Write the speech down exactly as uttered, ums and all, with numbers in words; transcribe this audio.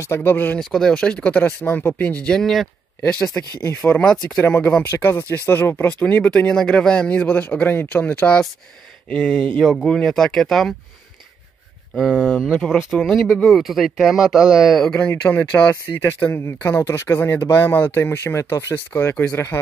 Tak dobrze, że nie składają sześć, tylko teraz mamy po pięć dziennie. Jeszcze z takich informacji, które mogę wam przekazać, jest to, że po prostu niby tutaj nie nagrywałem nic, bo też ograniczony czas i, i ogólnie takie tam. No i po prostu, no niby był tutaj temat, ale ograniczony czas i też ten kanał troszkę zaniedbałem, ale tutaj musimy to wszystko jakoś zreha-